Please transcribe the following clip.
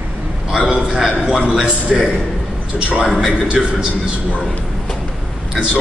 I will have had one less day to try and make a difference in this world. And so